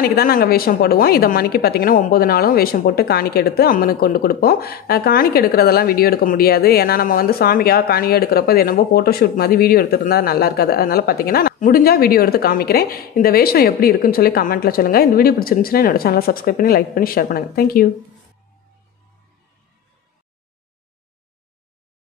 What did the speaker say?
அன்றைக்கி தான் நாங்கள் வேஷம் போடுவோம். இதை மணிக்கு பார்த்தீங்கன்னா 9 நாளும் வேஷம் போட்டு காணிக்கை எடுத்து அம்மனுக்கு கொண்டு கொடுப்போம். காணிக்கை எடுக்கிறதெல்லாம் வீடியோ எடுக்க முடியாது. ஏன்னா நம்ம வந்து சாமிக்காக காணிக்கை எடுக்கிறப்ப இது என்னமோ ஃபோட்டோ ஷூட் மாதிரி வீடியோ எடுத்துருந்தா நல்லா இருக்காது. அதனால் பார்த்தீங்கன்னா முடிஞ்சால் வீடியோ எடுத்து காமிக்கிறேன். இந்த வேஷம் எப்படி இருக்குன்னு சொல்லி கமெண்ட்டில் சொல்லுங்கள். இந்த வீடியோ பிடிச்சிருந்துச்சுன்னா என்னோட சேனலை சப்ஸ்கிரைப் பண்ணி லைக் பண்ணி ஷேர் பண்ணுங்கள். Thank you.